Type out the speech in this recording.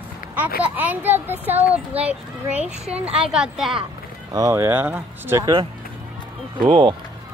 At the end of the celebration, I got that. Oh yeah? Sticker? Yeah. Cool.